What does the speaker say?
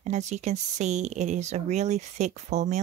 And as you can see, it is a really thick formula.